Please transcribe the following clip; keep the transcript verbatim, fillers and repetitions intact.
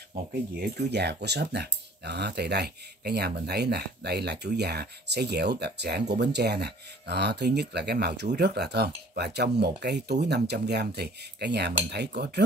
Một cái dĩa chuối già của shop nè. Đó thì đây cả nhà mình thấy nè, đây là chuối già sấy dẻo đặc sản của Bến Tre nè. Đó, thứ nhất là cái màu chuối rất là thơm, và trong một cái túi năm trăm gam thì cả nhà mình thấy có rất